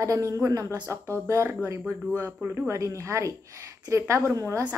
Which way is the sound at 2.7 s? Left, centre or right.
Right.